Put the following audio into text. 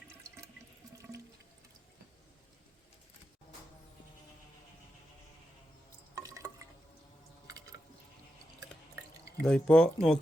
ഇതാ ഇപ്പോൾ നോക്കി.